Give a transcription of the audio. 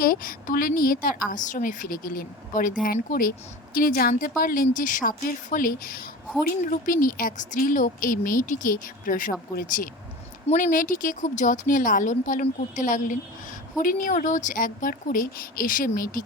তুলে নিয়ে তার আশ্রমে ফিরে গেলেন। পরে ধ্যান করে তিনি জানতে পারলেন যে সাপের ফলে হরিণ রূপিণী এক স্ত্রীলোক এই মেয়েটিকে প্রসব করেছে। মুনি মেয়েটিকে খুব যত্নে লালন পালন করতে লাগলেন। হরিণীও রোজ একবার করে এসে মেয়েটিকে।